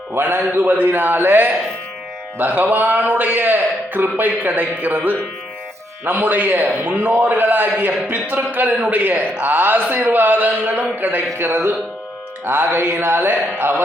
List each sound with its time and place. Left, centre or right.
0.1 s a man's voice: right